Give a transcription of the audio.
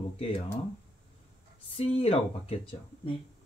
볼게요. C라고 바뀌었죠. 네.